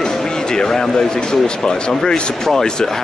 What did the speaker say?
Weedy around those exhaust pipes. I'm very surprised at how